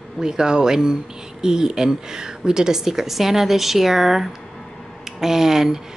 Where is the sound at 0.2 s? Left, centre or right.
Centre.